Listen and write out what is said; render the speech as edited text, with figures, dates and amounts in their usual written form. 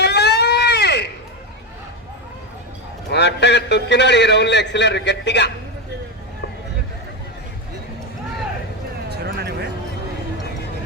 అట్టగా తొక్కినాడు ఈ రౌండ్ లో ఎక్సలర్ గట్టిగా.